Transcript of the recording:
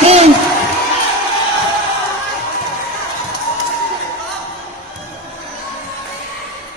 Eight.